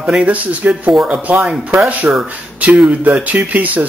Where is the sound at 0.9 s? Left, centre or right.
Centre.